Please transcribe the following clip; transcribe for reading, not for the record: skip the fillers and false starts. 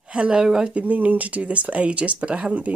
Hello, I've been meaning to do this for ages, but I haven't been